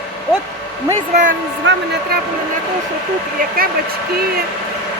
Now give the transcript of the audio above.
От ми з вами натрапили на те, що тут є кабачки.